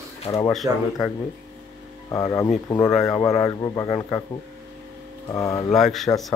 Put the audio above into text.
আর আমার সঙ্গে থাকবে। আর আমি পুনরায় আবার আসবো বাগান কাকু। আর লাইক, শেয়ার।